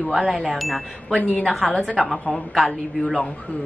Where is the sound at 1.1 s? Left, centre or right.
Left.